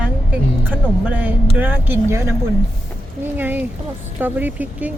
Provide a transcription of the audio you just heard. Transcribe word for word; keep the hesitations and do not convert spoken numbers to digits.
เป็นขนมอะไรดูน่ากินเยอะนะบุญ นี่ไงเขาบอก strawberry picking.